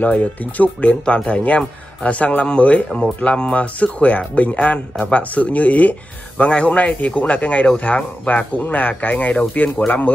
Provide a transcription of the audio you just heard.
Lời kính chúc đến toàn thể anh em sang năm mới một năm sức khỏe, bình an, vạn sự như ý. Và ngày hôm nay thì cũng là cái ngày đầu tháng và cũng là cái ngày đầu tiên của năm mới.